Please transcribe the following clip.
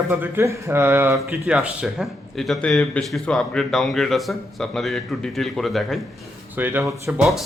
আপনাদেরকে কি কি আসছে। হ্যাঁ, এটাতে বেশ কিছু আপগ্রেড ডাউনগ্রেড আছে, সো আপনাদেরকে একটু ডিটেল করে দেখাই। সো এটা হচ্ছে বক্স।